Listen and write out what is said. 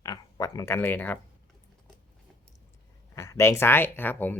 วัดเหมือนกันเลยนะครับ แดงซ้ายนะครับผม